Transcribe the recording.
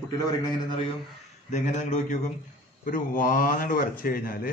കുട്ടികളെ വരയ്ക്കണ എങ്ങനെയാണെന്നറിയോ? ഇതെങ്ങനെ നിങ്ങൾ നോക്കി നോക്കും. ഒരു വാന്നട് വരച്ചു കഴിഞ്ഞാൽ.